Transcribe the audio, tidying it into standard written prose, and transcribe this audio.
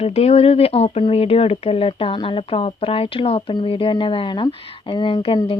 വെറുതെ ഒരു open video എടുക്കല്ല കേട്ടോ, നല്ല പ്രോപ്പറായിട്ടുള്ള ഓപ്പൺ വീഡിയോ തന്നെ വേണം. അത് നിങ്ങൾക്ക് എന്തെങ്കിലും.